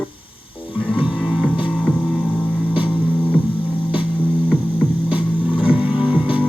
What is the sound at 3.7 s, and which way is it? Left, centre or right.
Mains hum, centre.